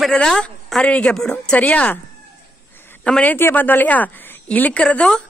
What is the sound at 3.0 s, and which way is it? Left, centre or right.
Speech, centre.